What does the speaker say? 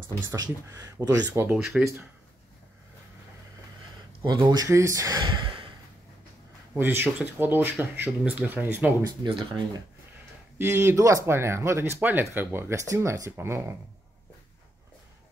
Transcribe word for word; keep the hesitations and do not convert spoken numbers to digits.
Там не стошнит. Вот тоже здесь кладовочка есть. Кладовочка есть. Вот здесь еще, кстати, кладовочка. Еще одно место для хранения. Есть много мест, мест для хранения. И два спальня. Но это не спальня, это как бы гостиная, типа, ну.